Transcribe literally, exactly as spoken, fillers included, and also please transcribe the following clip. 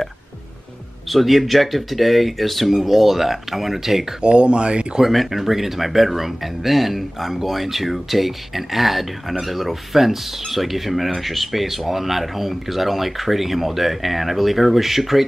So the objective today is to move all of that. I want to take all my equipment and bring it into my bedroom, and then I'm going to take and add another little fence so I give him an extra space while I'm not at home, because I don't like crating him all day. And I believe everybody should crate.